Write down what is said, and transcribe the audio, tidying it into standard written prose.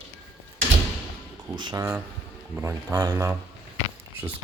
Kusza, broń palna, wszystko.